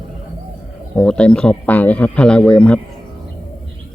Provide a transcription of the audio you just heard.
โอ้เต็มขอบปากเลยครับพาราเวิร์มครับ